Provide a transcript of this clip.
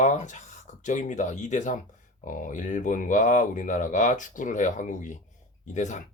자, 극적입니다. 2대3. 일본과 우리나라가 축구를 해요. 한국이 2대3.